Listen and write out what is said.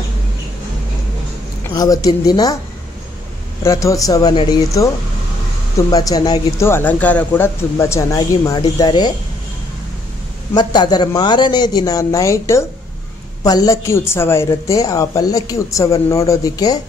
ಆವತ್ತಿನ ದಿನ ರಥೋತ್ಸವ ನಡೆಯಿತು, ತುಂಬ ಚೆನ್ನಾಗಿತ್ತು. ಅಲಂಕಾರ ಕೂಡ ತುಂಬ ಚೆನ್ನಾಗಿ ಮಾಡಿದ್ದಾರೆ. ಮತ್ತು ಅದರ ಮಾರನೇ ದಿನ ನೈಟ್ ಪಲ್ಲಕ್ಕಿ ಉತ್ಸವ ಇರುತ್ತೆ. ಆ ಪಲ್ಲಕ್ಕಿ ಉತ್ಸವ ನೋಡೋದಕ್ಕೆ.